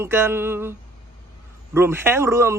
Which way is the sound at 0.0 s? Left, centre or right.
Centre.